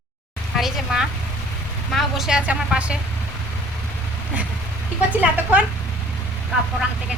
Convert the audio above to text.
আর এই যে মা, মাও বসে আছে আমার পাশে। কি করছিলে এতক্ষণ? কাপড় আনতে।